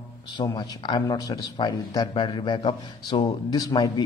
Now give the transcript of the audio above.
so much. I'm not satisfied with that battery backup, so this might be